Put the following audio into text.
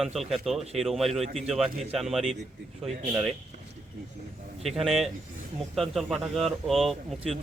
অঞ্চল খ্যাত সেই রৌমারীর ঐতিহ্যবাহী চানমারির শহীদ মিনারে, সেখানে মুক্তাঞ্চল পাঠাগার ও মুক্তিযুদ্ধ।